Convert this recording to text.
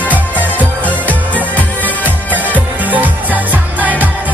저 정말.